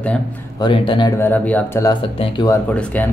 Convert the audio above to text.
हैं और इंटरनेट वगैरह भी आप चला सकते हैं, QR code scan.